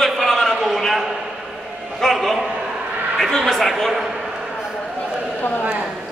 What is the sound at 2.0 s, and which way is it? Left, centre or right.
A man's voice, centre.